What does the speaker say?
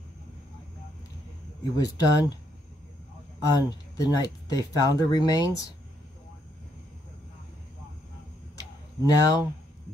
It was done on the night they found the remains. Now,